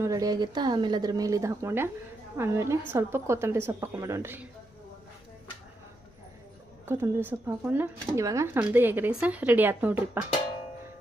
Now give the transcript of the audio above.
Ready ಆಗಿತ್ತು. ಆಮೇಲೆ ಅದ್ರ ಮೇಲೆ ಇದು ಹಾಕೊಂಡೆ. ಆಮೇಲೆ ಸ್ವಲ್ಪ ಕೊತ್ತಂಬರಿ ಸೊಪ್ಪು ಹಾಕೊಂಬಿಡೋಣ್ರಿ. ಕೊತ್ತಂಬರಿ ಸೊಪ್ಪು ಹಾಕೊಂಡು ಇವಾಗ ನಮ್ಮದು egg rice ready ಆಯ್ತು ನೋಡ್ರಿಪ್ಪ.